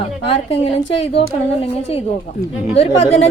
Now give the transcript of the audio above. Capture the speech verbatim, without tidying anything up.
ആർക്കെങ്കിലും ചെയ്തു നോക്കണമെന്നുണ്ടെങ്കിൽ ചെയ്തു നോക്കാം. ഇതൊരു പതിനഞ്ച്.